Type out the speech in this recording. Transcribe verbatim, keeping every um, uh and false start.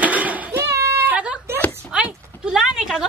का ग? ऐ, तू लहान आहे का ग?